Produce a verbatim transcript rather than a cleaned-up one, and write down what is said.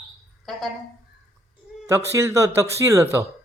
કાકાને. તક્ષશિલ તો તક્ષશિલ હતો.